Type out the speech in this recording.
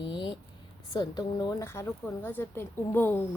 ส่วนตรงนู้นนะคะ ทุกคนก็จะเป็นอุโมงค์